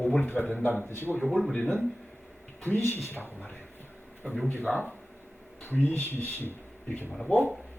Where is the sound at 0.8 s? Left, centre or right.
Left.